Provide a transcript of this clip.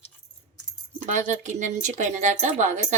బాగా కింద నుంచి పైన దాకా బాగా.